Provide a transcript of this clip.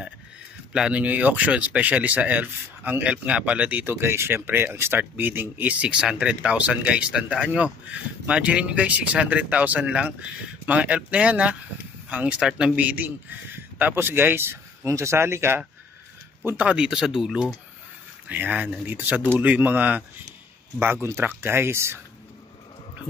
Plano nyo i-auction, especially sa Elf. Ang Elf nga pala dito guys, syempre ang start bidding is 600,000 guys. Tandaan nyo. Imagine nyo guys, 600,000 lang. Mga Elf na yan ha. Ang start ng bidding. Tapos guys, kung sasali ka, punta ka dito sa dulo. Ayan, nandito sa dulo yung mga bagong truck guys.